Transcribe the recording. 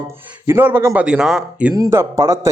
இன்னொரு பக்கம் பார்த்தீங்கன்னா இந்த படத்தை